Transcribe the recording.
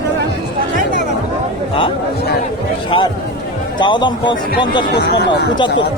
হ্যাঁ, 60। চাওয়া দাম 50, 55, 75।